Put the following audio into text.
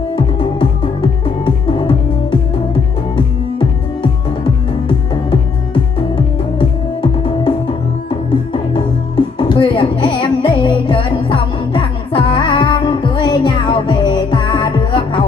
Thuyền em đi trên sông trăng sáng, cưới nhau về ta rước hậu.